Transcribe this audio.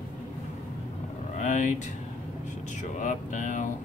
Alright, should show up now.